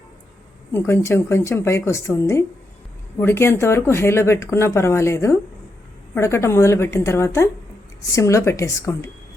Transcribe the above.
ఇంకొంచెం కొంచెం పైకి వస్తుంది. ఉడికేంత వరకు హైలో పెట్టుకున్నా పర్వాలేదు. ఉడకటం మొదలుపెట్టిన తర్వాత సిమ్లో పెట్టేసుకోండి.